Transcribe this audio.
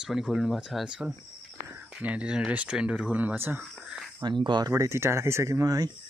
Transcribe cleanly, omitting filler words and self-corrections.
पनि खोल्नु भएको छ आजकल। यहाँनिर रेस्टुरेन्टहरू खोल्नु भएको छ। अनि घरबाट यति टाढा आइसकेँ म है।